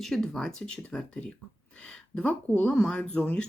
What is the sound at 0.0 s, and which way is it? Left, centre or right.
Speech, centre.